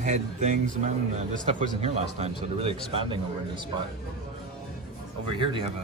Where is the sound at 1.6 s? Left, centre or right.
Right.